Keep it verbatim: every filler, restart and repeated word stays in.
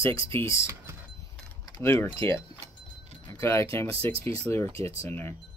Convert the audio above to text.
Six-piece lure kit. Okay, came with six-piece lure kits in there.